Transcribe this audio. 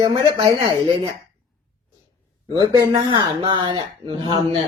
ยังไม่ได้ไปไหนเลยเนี่ย หนูไปเป็นทหารมาเนี่ย หนูทำเนี่ย